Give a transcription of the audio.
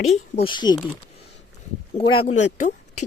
বসিয়ে দিই, গোড়াগুলো একটু ঠিক।